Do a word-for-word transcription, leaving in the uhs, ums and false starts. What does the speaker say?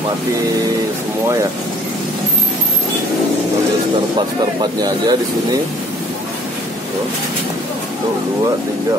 Mati semua ya. Ambil spare part spare partnya aja di sini. Tuh, tuh, dua, tiga,